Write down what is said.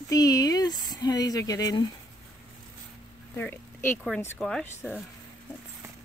These are getting, they're acorn squash, so that's